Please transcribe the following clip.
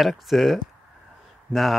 Werkte na.